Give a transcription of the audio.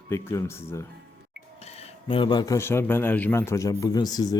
Bekliyorum sizleri. Merhaba arkadaşlar, ben Ercüment Hoca. Bugün sizlere